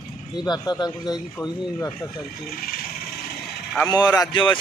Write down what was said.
ଏଇ ବାର୍ତ୍ତା ତାଙ୍କୁ ଯାଇକି କହିବି, ଏଇ ବାର୍ତ୍ତା ଚାଲିଛି। ଆମ ରାଜ୍ୟବାସୀ।